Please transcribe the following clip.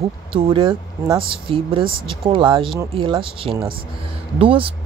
Ruptura nas fibras de colágeno e elastinas. Duas.